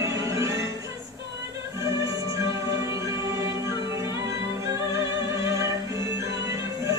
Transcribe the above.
'Cause for the first time in forever, for the